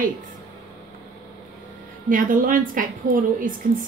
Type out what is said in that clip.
8th. Now, the Lionsgate portal is